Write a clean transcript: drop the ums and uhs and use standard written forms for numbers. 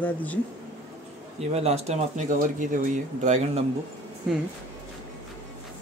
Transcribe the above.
बता दीजिए। ये भाई लास्ट टाइम आपने कवर किए थे वही है ड्रैगन डम्बू।